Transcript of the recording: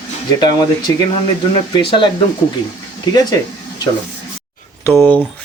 যেটা আমাদের চিকেন হান্ডির জন্য স্পেশাল একদম কুকিং, ঠিক আছে? চলো তো।